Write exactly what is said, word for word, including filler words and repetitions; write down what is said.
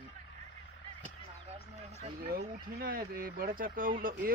उठी ना ये बड़ा चक्का। ये।